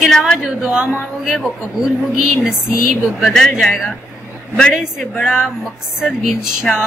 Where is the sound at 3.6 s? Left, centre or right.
Centre.